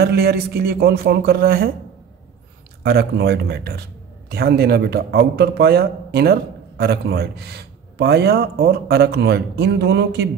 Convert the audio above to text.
Layer इसके लिए कौन फॉर्म कर रहा है? अरकनॉइड मैटर। ध्यान देना बेटा, आउटर पाया, इनर अरकनॉइड। पाया और अरकनॉइड इन दोनों के